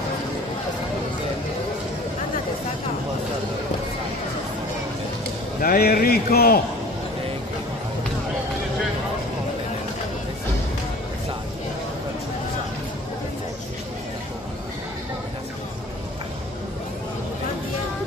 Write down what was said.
Dai Enrico!